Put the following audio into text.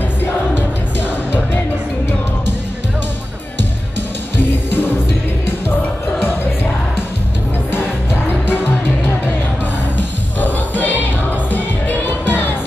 Atención, atención, lo que nos unió. Discutir por cooperar, una extraña manera de amar. ¿Cómo fue? No sé qué pasó.